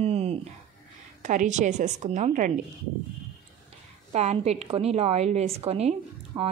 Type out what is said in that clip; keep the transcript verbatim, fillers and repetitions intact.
Curry చేసేసుకుందాం రండి. Pan పెట్టుకొని ఇలా ఆయిల్ వేసుకొని.